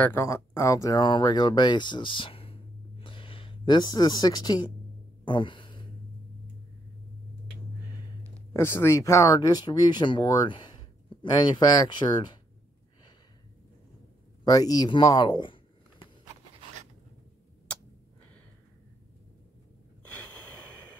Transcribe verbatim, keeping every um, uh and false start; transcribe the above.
On, out there on a regular basis. This is a sixteen. Um, this is the power distribution board manufactured by Eve Model.